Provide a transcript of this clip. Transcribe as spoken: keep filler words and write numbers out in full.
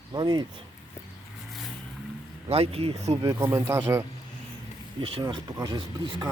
No nic. Lajki, suby, komentarze. Jeszcze raz pokażę z bliska.